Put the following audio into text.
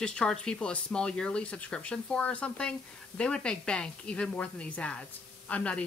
Just charge people a small yearly subscription for or something. They would make bank even more than these ads. I'm not